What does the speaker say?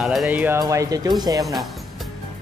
Lại đây quay cho chú xem nè.